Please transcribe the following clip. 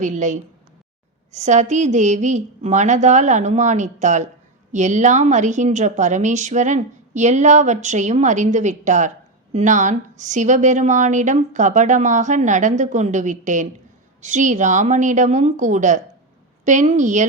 வில்லை. சதிதேவி மனதால் அனுமானித்தாள். எல்லாம் அறிகின்ற பரமேஸ்வரன் எல்லாவற்றையும் அறிந்துவிட்டார். நான் சிவபெருமானிடம் கபடமாக நடந்து கொண்டு விட்டேன். ஸ்ரீராமனிடமும் கூட. பெண்.